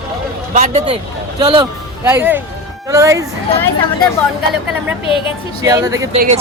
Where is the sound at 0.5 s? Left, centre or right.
Centre.